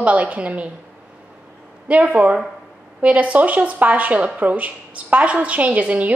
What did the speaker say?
Global economy. Therefore, with a sociospatial approach, spatial changes in